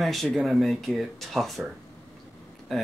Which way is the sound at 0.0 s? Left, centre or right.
Centre.